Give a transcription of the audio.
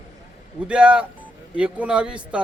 उद्या 19 तारखेला.